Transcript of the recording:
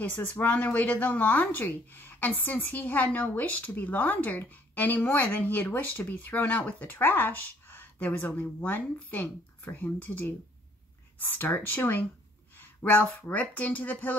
Pillowcases were on their way to the laundry, and since he had no wish to be laundered any more than he had wished to be thrown out with the trash, there was only one thing for him to do. Start chewing. Ralph ripped into the pillow.